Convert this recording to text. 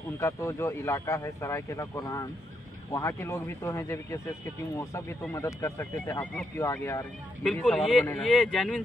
उनका तो जो इलाका है सरायकेला कोल्हान, वहाँ के लोग भी तो हैं JBKSS के टीम, वो सब भी तो मदद कर सकते थे, आप लोग क्यों आगे आ रहे हैं? बिल्कुल, ये जेन्युइन।